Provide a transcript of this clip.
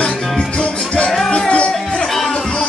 Becomes great with your head on the